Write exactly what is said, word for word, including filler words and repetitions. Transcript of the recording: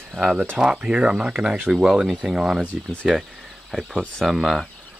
Uh, the top here, I'm not gonna actually weld anything on. As you can see, I, I put some uh,